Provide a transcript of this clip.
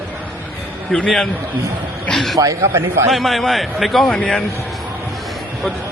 ผิวเนียน ไฟครับอันนี้ไฟ ไม่ไม่ไม่ในกล้องอะเนียน